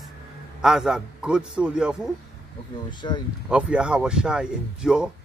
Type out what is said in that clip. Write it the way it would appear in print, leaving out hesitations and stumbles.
As a good soldier of who? Of Yahushai. Of Yahawashi. Endure.